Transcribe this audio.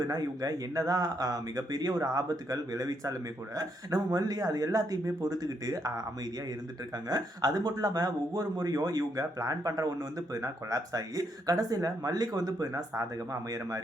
இவங்க என்னதான் மிகப்பெரிய ஒரு ஆபத்துகள் விளைவிச்சாலுமே கூட நம்ம மல்லி அது எல்லாத்தையுமே பொறுத்துக்கிட்டு அமைதியா இருந்துட்டு இருக்காங்க. அது மட்டும் இல்லாம ஒவ்வொரு முறையும் இவங்க பிளான் பண்ற ஒண்ணு வந்து பார்த்தீங்கன்னா கொலாப்ஸ் ஆகி கடைசியில மல்லிக்கு வந்து பார்த்தீங்கன்னா சாதகமா அமையிற மாதிரி.